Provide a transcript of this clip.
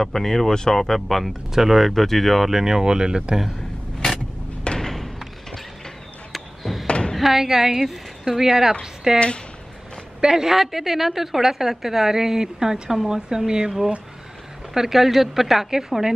पनीर, वो शॉप है बंद। चलो एक दो चीज़ें और लेनी है वो ले लेते हैं। Hi guys, so we are upstairs. पहले आते थे ना तो थोड़ा सा लगता था अरे इतना अच्छा मौसम ये वो, पर कल जो पटाखे फोड़े।